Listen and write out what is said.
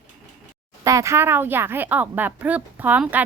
แต่ถ้าเราอยากให้ออกแบบพรึบพร้อมกัน